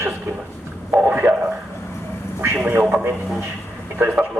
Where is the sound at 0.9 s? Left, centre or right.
Right.